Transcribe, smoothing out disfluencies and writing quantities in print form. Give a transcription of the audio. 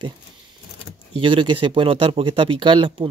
Y yo creo que se puede notar porque está picada en las puntas.